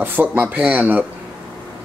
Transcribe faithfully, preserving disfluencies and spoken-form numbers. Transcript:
I fucked my pan up.